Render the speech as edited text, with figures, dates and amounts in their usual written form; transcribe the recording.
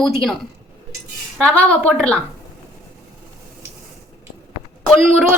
ஊற்றிக்கணும். ரவாவை போட்டுடலாம். பொன்முருவல்.